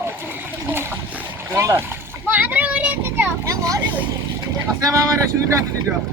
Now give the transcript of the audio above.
അസ്നമാമാരെ ഷൂവിന്റെ അകത്തിട്ടോ.